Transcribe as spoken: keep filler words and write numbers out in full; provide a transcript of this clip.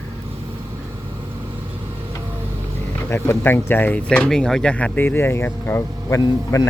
ถ้าคนตั้งใจแซมวิ่งเขาจะหัดเรื่อยๆครับเขาวันวัน